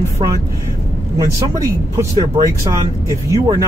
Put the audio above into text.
front. When somebody puts their brakes on, if you are not